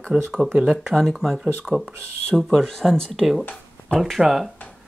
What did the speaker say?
Microscope, electronic microscope, super sensitive, ultra.